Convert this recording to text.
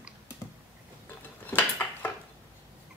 (no speech)